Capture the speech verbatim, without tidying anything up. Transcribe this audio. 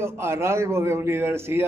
A rango de universidad.